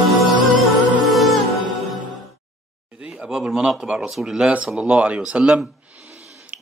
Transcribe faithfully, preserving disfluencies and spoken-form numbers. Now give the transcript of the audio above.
أبواب المناقب عن رسول الله صلى الله عليه وسلم.